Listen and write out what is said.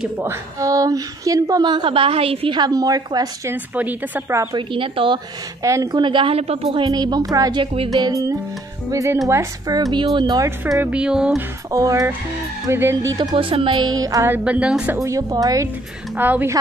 You po. So, yan po mga kabahay, if you have more questions po dito sa property na to, and kung naghahanap pa po kayo ng ibang project within West Fairview, North Fairview, or within dito po sa may bandang Sauyo part, we have